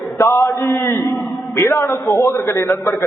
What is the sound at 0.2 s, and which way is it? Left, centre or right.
A man's voice, left.